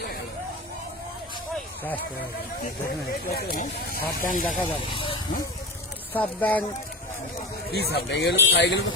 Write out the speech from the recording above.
সাপ ব্যাং দেখা যাবে, সাপ ব্যাং। কি সাপ? এগুলো।